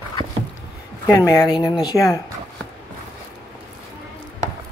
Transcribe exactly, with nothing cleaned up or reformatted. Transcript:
Yan, may harina na siya.